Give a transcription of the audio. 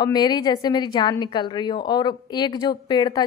और मेरी जैसे मेरी जान निकल रही हो। और एक जो पेड़ था।